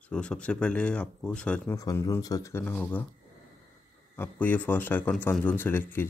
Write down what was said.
तो सबसे पहले आपको सर्च में फनजोन सर्च करना होगा। आपको ये फर्स्ट आइकॉन फनजोन सेलेक्ट कीजिए।